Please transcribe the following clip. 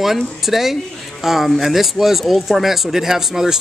One today, and this was old format, so it did have some other